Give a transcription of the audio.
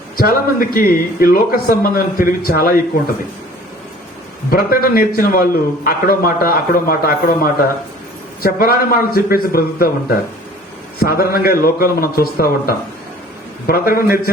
చాలా మందికి ఈ లోక సంబంధమైన తెలివి చాలా ఎక్కువ ఉంటది. బ్రతకడం నేర్చిన వాళ్ళు అక్కడో మాట, అక్కడో మాట, అక్కడో మాట, చెప్పరాని మాటలు చెప్పేసి బ్రతుకుతూ ఉంటారు. సాధారణంగా లోకంలో మనం చూస్తూ ఉంటాం, బ్రతకడం నేర్చిన.